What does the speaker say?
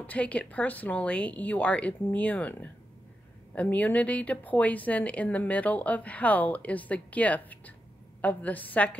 Take it personally, you are immune. Immunity to poison in the middle of hell is the gift of the second.